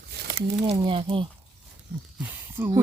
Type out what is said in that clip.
สีแนมยากแฮง